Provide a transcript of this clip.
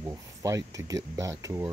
Will fight to get back to her.